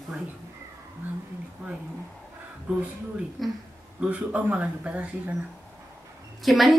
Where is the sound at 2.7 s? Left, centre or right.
Centre.